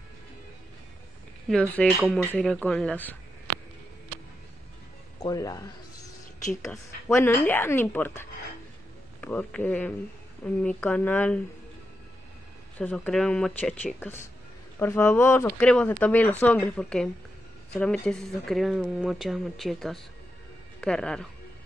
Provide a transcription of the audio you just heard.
No sé cómo será con las chicas. Bueno, ya no importa. Porque en mi canal se suscriben muchas chicas. Por favor, suscríbanse también los hombres, porque solamente se suscriben muchas, muchas chicas. Qué raro.